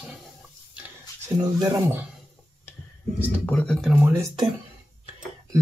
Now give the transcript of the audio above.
Se nos derramó. Esto por acá que no moleste.